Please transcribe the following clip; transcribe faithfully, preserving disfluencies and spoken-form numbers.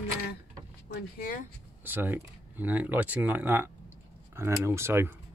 There, one here. So, you know, lighting like that, and then also